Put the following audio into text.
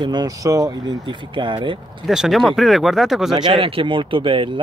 Non so identificare. Adesso andiamo a aprire, guardate cosa c'è. Magari anche molto bella.